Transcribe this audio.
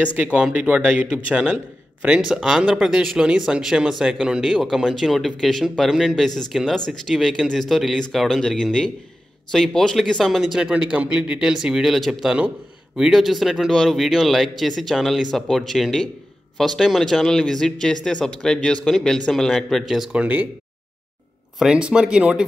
SK Competitive Adda YouTube channel. Friends, ఆంధ్రప్రదేశ్లోని సంక్షేమ శాఖ నుండి ఒక మంచి notification permanent basis కింద 60 వేకెన్సీస్తో రిలీజ్ కావడం జరిగింది. సో ఈ పోస్టులకి సంబంధించినటువంటి కంప్లీట్ డీటెయిల్స్ ఈ వీడియోలో చెప్తాను. వీడియో చూసినటువంటి వారు వీడియోని లైక్ చేసి ఛానల్ని సపోర్ట్ చేయండి. ఫస్ట్ టైం మన ఛానల్ని విజిట్ చేస్తే సబ్స్క్రైబ్ చేసుకొని బెల్ సింబల్ని యాక్టివేట్ చేసుకోండి. ఫ్రెండ్స్, మనకి.